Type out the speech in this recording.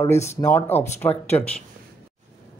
Is not obstructed.